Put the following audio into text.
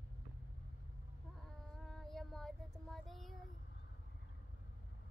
یه ماده تو ماده.